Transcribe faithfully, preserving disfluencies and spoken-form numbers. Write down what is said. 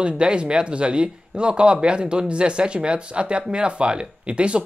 De dez metros ali, em local aberto em torno de dezessete metros até a primeira falha. E tem suporte.